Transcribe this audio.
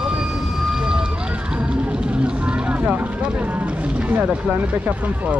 Ja. Ja, der kleine Becher 5 Euro.